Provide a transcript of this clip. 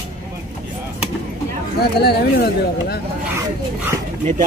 நேற்று.